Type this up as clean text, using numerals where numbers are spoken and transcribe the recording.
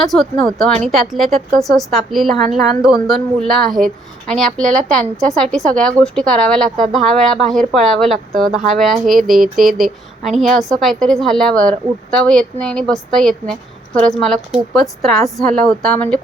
होत नव्हतं. आणि त्यातल्या त्यात कसं असतं, आपली लहान लहान दोन दोन मुलं आहेत आणि आपल्याला त्यांच्यासाठी सगळ्या गोष्टी कराव्या लागतात. 10 वेळा बाहेर पळावं लागतं, 10 वेळा हे दे ते दे, आणि हे असं काहीतरी झाल्यावर उठता येत नाही आणि बसता येत नाही. खरंच मला खूपच त्रास झाला होता. म्हणजे.